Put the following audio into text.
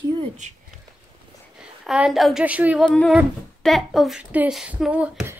Huge. And I'll just show you one more bit of the snow.